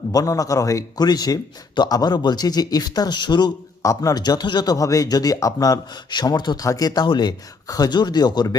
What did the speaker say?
বর্ণনা করা করেছে। তো আবারও বলছি যে ইফতার শুরু আপনার যথাযথভাবে যদি আপনার সমর্থ থাকে তাহলে খেজুর দিয়েও করবেন।